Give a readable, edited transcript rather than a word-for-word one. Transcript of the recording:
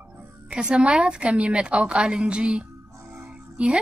ከሰማያት ከሚመጣው ቃል እንጂ። ይህም